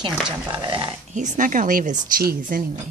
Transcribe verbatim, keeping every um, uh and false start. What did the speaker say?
Can't jump out of that. He's not gonna leave his cheese anyway.